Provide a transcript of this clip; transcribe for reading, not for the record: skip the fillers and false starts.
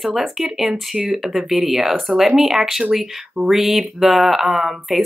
So let's get into the video. So let me actually read the face